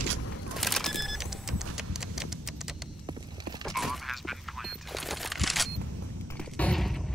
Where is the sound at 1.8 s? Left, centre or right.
Centre.